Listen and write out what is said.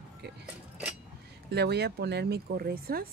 Okay. Le voy a poner micorrizas.